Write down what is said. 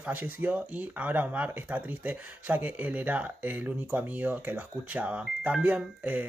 Falleció y ahora Omar está triste, ya que él era el único amigo que lo escuchaba. También